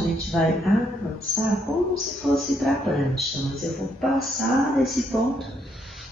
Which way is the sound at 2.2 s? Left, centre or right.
Centre.